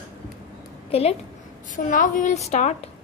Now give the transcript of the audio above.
Kill it. So now we will start.